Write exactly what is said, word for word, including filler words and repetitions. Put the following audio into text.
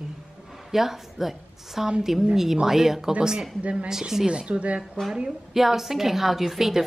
Yeah, like 三點二米啊，嗰個 The, ma- the machines ceiling. To the aquarium. Yeah, I was thinking, how do you feed the